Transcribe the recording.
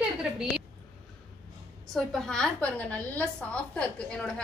இருக்கிற இப்படி. ஸோ இப்போ ஹேர் பாருங்க, நல்லா சாஃப்டா இருக்கு என்னோட.